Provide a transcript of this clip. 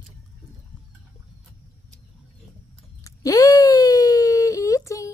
Yay! Eating.